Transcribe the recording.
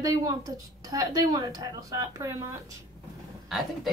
They want a title shot, pretty much. I think they.